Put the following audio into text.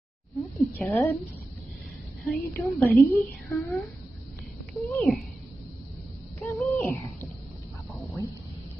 Hey, Chubbs. How you doing, buddy? Huh? Come here. Come here, my boy.